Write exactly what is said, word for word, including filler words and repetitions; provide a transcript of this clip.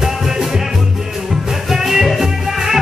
Me volvieron de traer.